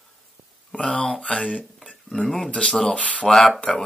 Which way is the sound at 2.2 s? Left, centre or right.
Centre.